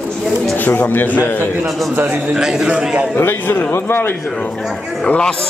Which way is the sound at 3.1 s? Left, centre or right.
Left.